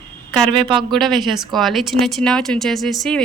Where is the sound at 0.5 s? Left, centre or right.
Centre.